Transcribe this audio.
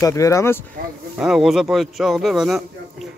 Ko'rsatib beramiz. Mana g'o'zapoychoqni mana.